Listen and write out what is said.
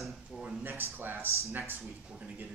For next class, next week, we're going to get